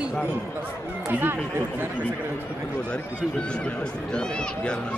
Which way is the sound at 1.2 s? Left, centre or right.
Right.